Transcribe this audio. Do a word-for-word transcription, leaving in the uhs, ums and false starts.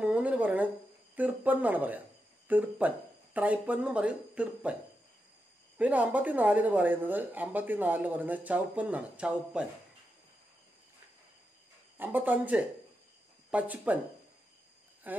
മൂന്നിന് പറയുന്നത് തിർപ്പൻ എന്നാണ് പറയാ, തിർപ്പൻ, ത്രൈപ്പൻ എന്നും പറയും, തിർപ്പൻ. പിന്നെ അമ്പത്തിനാലിന് പറയുന്നത് അമ്പത്തിനാലിന് പറയുന്നത് ചൗപ്പൻ എന്നാണ്, ചൗപ്പൻ. അമ്പത്തഞ്ച് പച്പൻ.